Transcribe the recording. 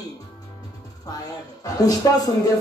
Fire है। पुष्पा सुन के।